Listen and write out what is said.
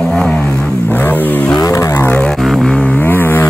(no speech)